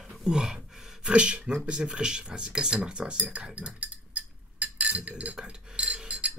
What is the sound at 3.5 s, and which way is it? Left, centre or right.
Clink, right.